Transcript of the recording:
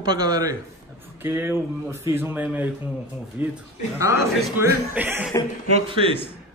Pra galera aí. É porque eu fiz um meme aí com o Vitor, né? Ah, fez com ele? Qual que fez?